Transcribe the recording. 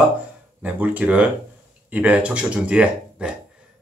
네, 물기를 입에 적셔준 뒤에, 네.